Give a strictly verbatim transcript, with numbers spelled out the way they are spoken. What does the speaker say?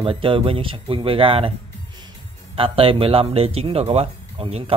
Mà chơi với những sạc pin Vega này, a tê mười lăm đê chín rồi các bác. Còn những cặp.